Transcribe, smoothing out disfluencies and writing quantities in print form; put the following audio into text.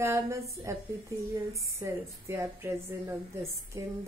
Squamous epithelial cells, they are present on the skin.